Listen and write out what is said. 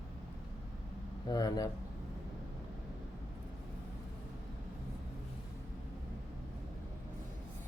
5 นัด